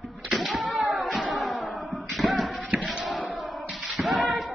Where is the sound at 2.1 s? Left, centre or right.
Centre.